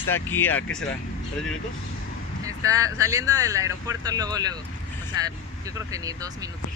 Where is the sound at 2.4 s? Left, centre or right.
Centre.